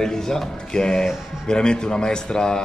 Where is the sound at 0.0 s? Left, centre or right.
Centre.